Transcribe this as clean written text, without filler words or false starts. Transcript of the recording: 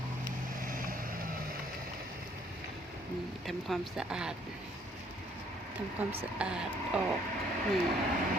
นี่ทำความสะอาด ทำความสะอาดออกนี่